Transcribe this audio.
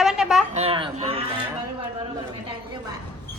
બરાબર ને બા? હા, બરોબર. બરોબર બરોબર, બેટા, જો બા.